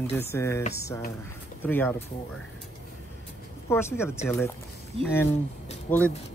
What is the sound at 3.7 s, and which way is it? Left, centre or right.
Speech, centre.